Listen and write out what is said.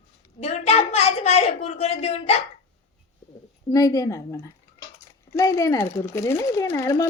देऊन टाक माझे माझे कुरकुरे देऊन टाक. नाही देणार म्हणा, नाही देणार कुरकुरे, नाही देणार मग.